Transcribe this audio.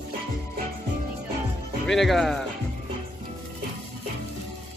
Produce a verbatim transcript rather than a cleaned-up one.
Vinegar.